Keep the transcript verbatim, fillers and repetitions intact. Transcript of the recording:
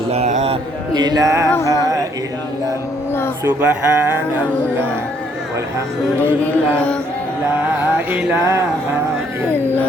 লা ইলাহা ইল্লাল্লাহ, সুবহানাল্লাহ, ওয়ালহামদুলিল্লাহ, লা ইলাহা।